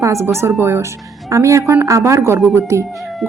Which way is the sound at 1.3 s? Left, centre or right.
Right.